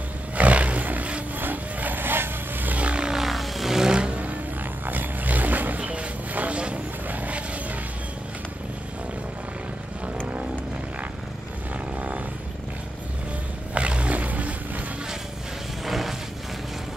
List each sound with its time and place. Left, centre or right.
0.4 s roar: right
1.4 s vehicle: right
2.8 s vehicle: right
3.2 s vehicle: centre; by 4.4 s right
4.8 s a sound: right
7.1 s vehicle: right
13.7 s roaring cats: right
15.8 s music: centre